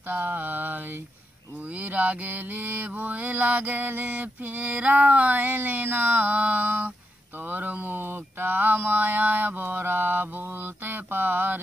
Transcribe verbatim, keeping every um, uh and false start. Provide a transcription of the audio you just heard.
তাই। উইরা গেলি বইলা গেলি ফিরা আইলি না, তোর মুখটা মায়ায় ভরা বলতে পারি।